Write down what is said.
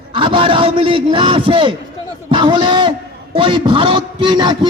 আবার আওয়ামী লীগ না আসে, তাহলে ওই ভারত কি নাকি।